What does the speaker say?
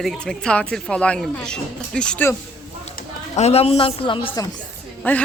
Gitmek, tatil falan gibi düşün. Düştüm. Ay, ben bundan kullanmıştım. Ay.